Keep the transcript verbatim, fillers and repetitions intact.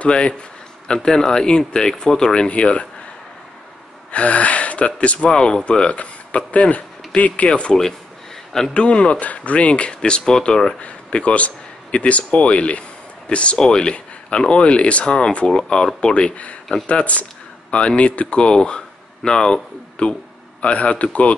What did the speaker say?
Way, and then I intake water in here uh, that this valve work. But then be carefully and do not drink this water because it is oily. This is oily, and oil is harmful our body, and that's I need to go now to I have to go.